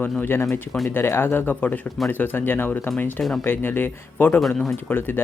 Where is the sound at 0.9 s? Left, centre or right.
Left.